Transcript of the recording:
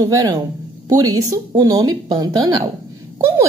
No verão. Por isso, o nome Pantanal. Como